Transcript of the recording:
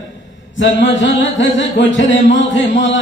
Ser maşallah teze koçerê malxê mala.